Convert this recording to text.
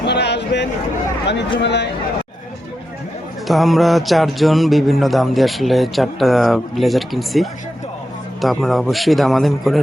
আপনারা আসবেন বাণিজ্য মেলায়। তো আমরা চারজন বিভিন্ন দাম দিয়ে আসলে চারটা ব্লেজার কিনছি। তো আপনারা অবশ্যই দামাদামি করে।